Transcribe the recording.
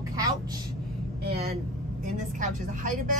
Couch, and in this couch is a hide-a-bed.